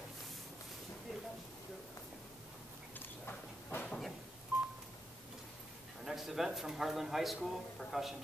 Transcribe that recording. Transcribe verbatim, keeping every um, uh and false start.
Our next event from Heartland High School, Percussion.